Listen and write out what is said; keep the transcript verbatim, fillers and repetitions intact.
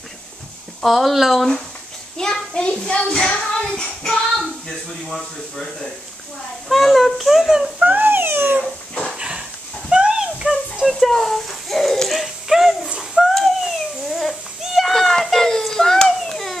All alone. Yeah, and he fell down on his bum. Guess what he wants for his birthday? What? Hallo Kevin, fein. Fein kannst du das. Ganz fein. Ja, ganz fein.